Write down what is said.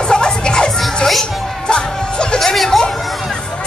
써봤으니까 할 수 있죠? 자, 손도 내밀고.